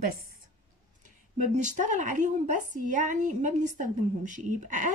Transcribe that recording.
بس، ما بنشتغل عليهم بس، يعني ما بنستخدمهمش. يبقى.